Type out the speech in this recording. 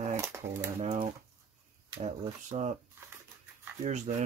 Pull that out. That lifts up. Here's the